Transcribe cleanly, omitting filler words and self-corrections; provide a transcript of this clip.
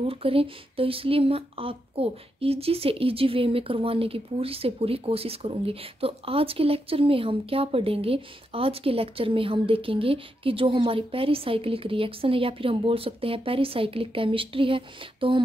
करें। तो इसलिए मैं आपको इजी से इजी वे में करवाने की पूरी से पूरी कोशिश करूंगी। तो आज के लेक्चर में हम क्या पढ़ेंगे, आज के लेक्चर में हम देखेंगे कि जो हमारी पेरिसाइक्लिक रिएक्शन है या फिर हम बोल सकते हैं पेरिसाइक्लिक केमिस्ट्री है, तो हम